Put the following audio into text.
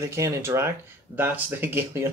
They can't interact. That's the Hegelian.